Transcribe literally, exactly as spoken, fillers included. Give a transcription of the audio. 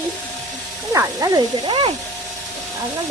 লাল লাল হয়েছে রে, লাল লাল।